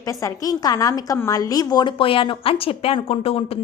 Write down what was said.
చెప్పేసరికి ఇంకా అనామిక మళ్ళీ ఓడిపోయాను అని చెప్పి అనుకుంటూ ఉంటుంది.